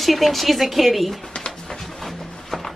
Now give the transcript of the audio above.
She thinks she's a kitty.